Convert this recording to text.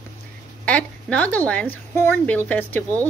At Nagaland's Hornbill Festival,